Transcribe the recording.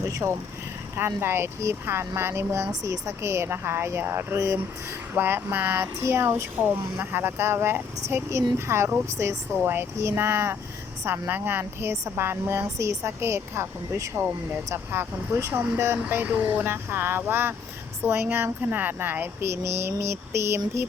ผู้ชม ท่านใดที่ผ่านมาในเมืองศรีสะเกษนะคะ อย่าลืมแวะมาเที่ยวชมนะคะ แล้วก็แวะเช็คอินถ่ายรูปสวยๆที่หน้าสำนักงานเทศบาลเมืองศรีสะเกษค่ะคุณผู้ชม เดี๋ยวจะพาคุณผู้ชมเดินไปดูนะคะว่าสวยงามขนาดไหนปีนี้มีธีมที่